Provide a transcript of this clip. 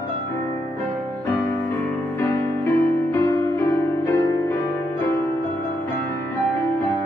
(no speech)